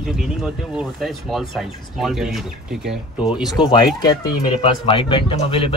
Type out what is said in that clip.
जो मीनिंग होते हैं वो होता है small size, small breed. ठीक है। तो इसको वाइट कहते हैं। ये मेरे पास white bantam available.